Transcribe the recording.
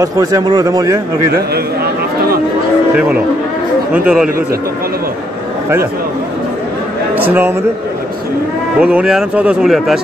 Qo'ysa ham bo'laveradi molga, irg'iydi. Avtomat. Bemalol. 14 oylik bo'lsa. To'qoli bor. Qayda? Kichkinroqmidi? Bo'ldi, 10,5 savdosi bo'lyapti.